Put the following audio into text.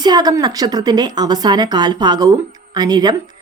വിശാഖം നക്ഷത്രത്തിന്റെ അവസാന കാൽഭാഗവും അനിഴം,